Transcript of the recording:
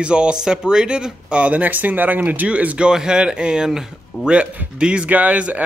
These all separated. The next thing that I'm gonna do is go ahead and rip these guys